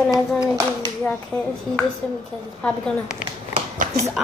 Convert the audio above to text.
And as I make this video, I can't see this one because it's probably gonna.